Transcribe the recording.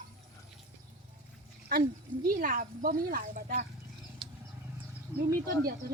อันยี่หลาบ่มีหลายบ่จ้า หรือมีต้นเดียวเท่า